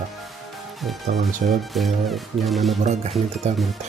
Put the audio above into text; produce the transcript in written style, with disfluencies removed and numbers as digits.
طبعا شباب، يعني أنا برجح ان انت تعمل.